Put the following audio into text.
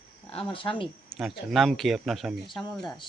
আমার স্বামী। আচ্ছা, নাম কি আপনার স্বামী? শ্যামল দাস।